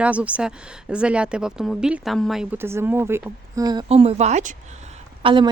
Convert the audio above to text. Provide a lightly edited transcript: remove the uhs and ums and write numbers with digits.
Одразу все заляти в автомобіль, там має бути зимовий омивач, але